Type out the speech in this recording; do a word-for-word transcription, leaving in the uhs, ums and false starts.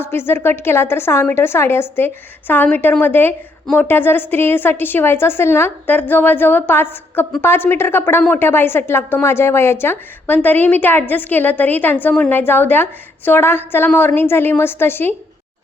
Piece जर cut केला तर सहा मीटर साडी असते. सहा मीटरमध्ये मोठ्या जर स्त्रीसाठी शिवायचं असेल ना, तर जवळजवळ पाच कप पाच मीटर कपडा मोठ्या बाईसाठी लागतो माझ्या वयाच्या. पण तरीही मी ते ॲडजस्ट केलं, तरी त्यांचं म्हणणं आहे जाऊ द्या, सोडा, चला. मॉर्निंग झाली मस्त अशी.